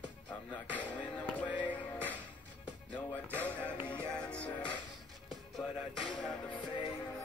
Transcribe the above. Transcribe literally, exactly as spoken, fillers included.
I'm not going away. No, I don't have the answers, but I do have the faith.